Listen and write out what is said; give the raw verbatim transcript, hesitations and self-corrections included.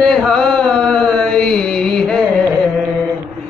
रिहाई है।